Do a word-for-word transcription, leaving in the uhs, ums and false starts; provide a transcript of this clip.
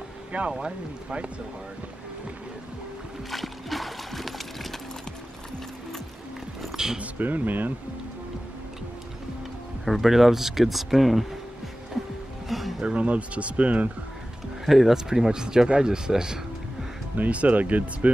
Yeah, why did he fight so hard? Good spoon, man. Everybody loves a good spoon. Everyone loves to spoon. Hey, that's pretty much the joke I just said. No, you said a good spoon.